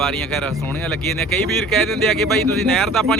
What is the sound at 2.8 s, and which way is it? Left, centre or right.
Speech, centre.